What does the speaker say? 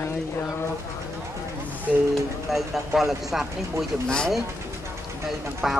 គឺនៅនឹងមលក្សត្រនេះមួយចំណែក នៅនឹងប៉ា។